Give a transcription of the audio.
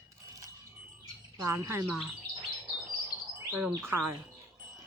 ร้านให้มา ไปลงคาย